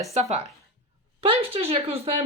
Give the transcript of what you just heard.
Safari. Powiem szczerze, jak zostałem